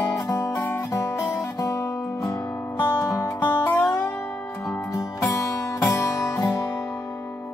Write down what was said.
(no speech)